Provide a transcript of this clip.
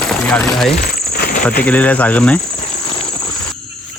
ही गाडीला आहे फते केलेली आहे सागरने.